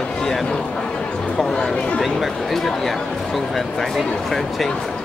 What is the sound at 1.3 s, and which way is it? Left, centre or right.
Speech, centre.